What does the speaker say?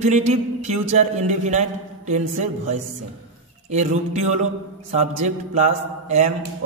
Infinitive future indefinite টেন্সের voice change. এর রূপটি হলো subject plus M.